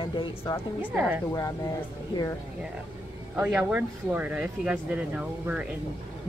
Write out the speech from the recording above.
Mandate, so I think we still have to wear our mask here. Yeah. Oh yeah, we're in Florida. If you guys didn't know, we're in